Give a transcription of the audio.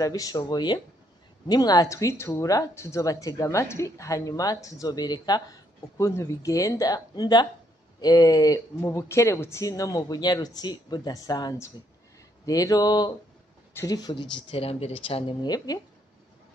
Turabishoboye, nimwatwitura tuzobatega amatwi, hanyuma tuzobereka ukuntu bigenda mu bukerebutsi no mu bunyarutsi budasanzwe. Rero turifurije iterambere cyane mwebwe.